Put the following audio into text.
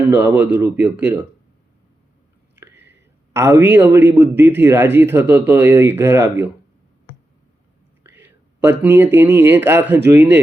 આવો દુરુપયોગ કર્યો. આવી અવળી બુદ્ધિથી રાજી થતો તો એ ઘર આવ્યો. પત્નીએ તેની એક આંખ જોઈને.